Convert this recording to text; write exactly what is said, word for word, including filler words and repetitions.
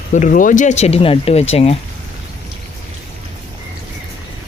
ஒரு ரோஜா செடி நட்டு வச்சேங்க.